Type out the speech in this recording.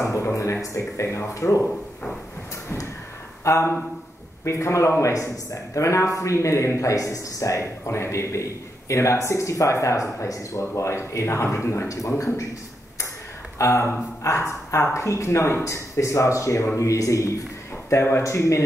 Stumbled on the next big thing after all. We've come a long way since then. There are now 3 million places to stay on Airbnb in about 65,000 places worldwide in 191 countries. At our peak night this last year on New Year's Eve, there were 2 million.